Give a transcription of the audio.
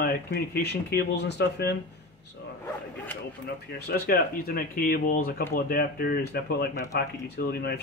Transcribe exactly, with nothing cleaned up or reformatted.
My communication cables and stuff in. So I get to open up here. So that's got Ethernet cables, a couple adapters. I put like my pocket utility knife.